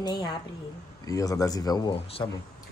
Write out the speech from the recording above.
Nem abre ele. E os adesivos é o ó, tá bom.